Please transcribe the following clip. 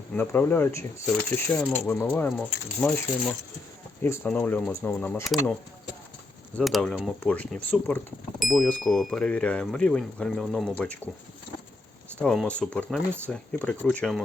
Направляючи, все вичищаємо, вимиваємо, змащуємо і встановлюємо знову на машину. Задавлюємо поршні в супорт, обов'язково перевіряємо рівень в гальмівному бачку. Ставимо супорт на місце і прикручуємо.